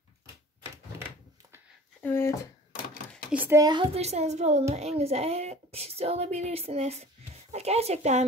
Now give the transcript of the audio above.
Evet. İşte hazırsanız balonun en güzel kişisi olabilirsiniz. Ha, gerçekten.